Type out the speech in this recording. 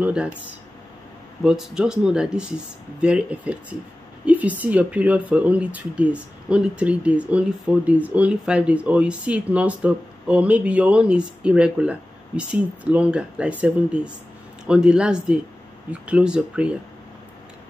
Know that, but just know that this is very effective. If you see your period for only 2 days, only 3 days, only 4 days, only 5 days, or you see it non-stop, or maybe your own is irregular, you see it longer, like 7 days. On the last day, you close your prayer.